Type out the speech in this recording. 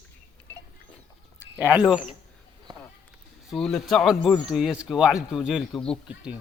Hello, तुला चव्हाण बोलतोय, S के वालक्यू जेलक्यू book किती.